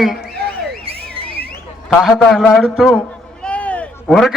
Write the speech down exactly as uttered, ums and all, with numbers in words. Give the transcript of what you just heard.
తహతహలాడుతూ ఉరక.